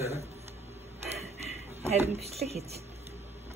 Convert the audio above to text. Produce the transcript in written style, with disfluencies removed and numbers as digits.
Харин бичлэг хийж.